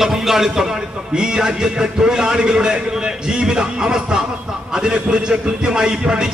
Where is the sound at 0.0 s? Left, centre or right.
Centre.